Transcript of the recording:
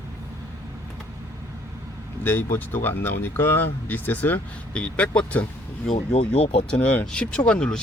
네이버 지도가 안 나오니까 리셋을 여기 백 버튼, 요 버튼을 10초간.